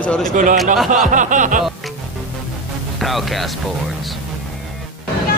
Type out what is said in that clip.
Sorry. Naguluhan ako. Powcast Sports.